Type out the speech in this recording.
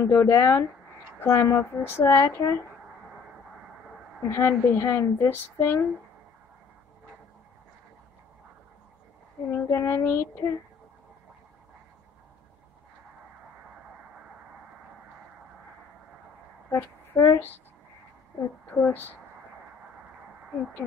Go down, climb up this ladder, and hide behind this thing. And you're gonna need to. But first, of course, you can.